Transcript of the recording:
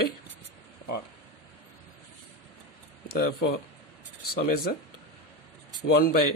R. Therefore, summation 1 by